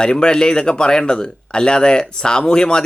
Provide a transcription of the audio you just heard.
വരുമ്പോഴല്ലേ ഇതൊക്കെ പറയേണ്ടത്. അല്ലാതെ സാമൂഹ്യ മാധ്യമ.